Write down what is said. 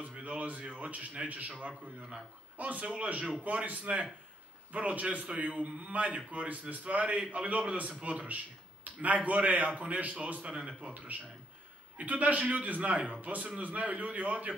Bi dolazio, hoćeš, nećeš, ovako ili onako. On se ulaže u korisne, vrlo često i u manje korisne stvari, ali dobro da se potroši. Najgore je ako nešto ostane nepotrošenim. I to naši ljudi znaju, a posebno znaju ljudi ovdje.